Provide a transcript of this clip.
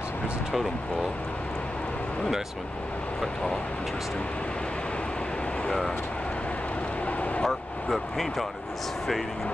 So here's a totem pole. Really nice one. Quite tall. Interesting. The paint on it is fading.